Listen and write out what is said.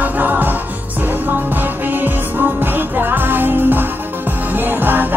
V siedmom nebi izbu mi daj. Nehľadaj.